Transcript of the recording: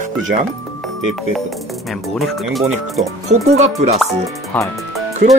拭くじゃん。ペッペッと。綿棒に拭く。綿棒に拭くと。ここがプラス。はい。黒い。